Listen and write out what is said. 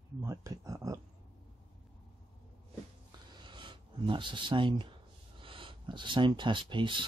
You might pick that up. And that's the same test piece.